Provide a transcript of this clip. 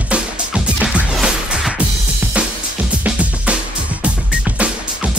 (no speech)